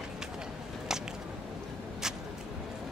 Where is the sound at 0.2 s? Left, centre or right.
Centre.